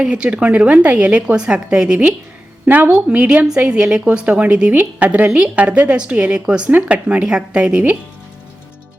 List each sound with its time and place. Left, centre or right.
0.0 s a woman's voice: centre
2.6 s a woman's voice: right
2.9 s a woman's voice: right
6.7 s a woman's voice: right